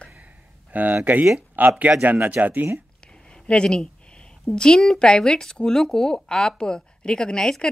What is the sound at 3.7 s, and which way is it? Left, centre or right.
A woman's voice, centre.